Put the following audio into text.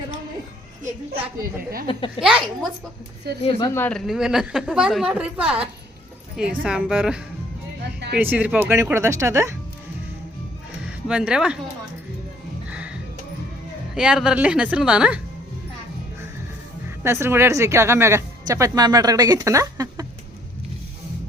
ಬಂದ್ ಮಾಡ್ರಿ ನೀವೇನ. ಬಂದ್ ಮಾಡ್ರಿಪ್ಪ. ಈಗ ಸಾಂಬಾರು ಇಳಿಸಿದ್ರಿಪ್ಪ, ಒಗ್ಗರಣೆ ಕೊಡೋದಷ್ಟ ಅದ. ಬಂದ್ರವ ಯಾರ್ದ್ರಲ್ಲಿ ನಸ್ರದಾನ? ನಸ್ರನ್ ಓಡಾಡ್ಸಿ ಕೆಳಗ ಮ್ಯಾಗ ಚಪಾತಿ ಮಾಡಿ ಮಾಡ್ರಗಡೆಗೈತನ.